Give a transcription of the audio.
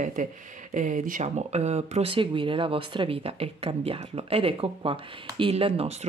Diciamo proseguire la vostra vita e cambiarlo. Ed ecco qua il nostro.